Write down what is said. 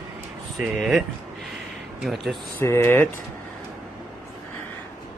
Sit. You want to sit?